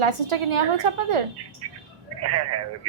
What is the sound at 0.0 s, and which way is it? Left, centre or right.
A woman's voice, right.